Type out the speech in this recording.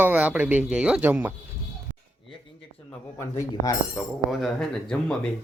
હવે આપણે બેસી જઈએ હો જમવા. એક ઇન્જેક્શનમાં પપ્પાને થઈ ગયું સારું, તો પપ્પા હે ને જમવા બેસી.